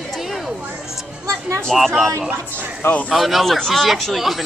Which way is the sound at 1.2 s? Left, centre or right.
Right.